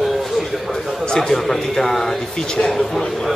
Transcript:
Senti, è una partita difficile.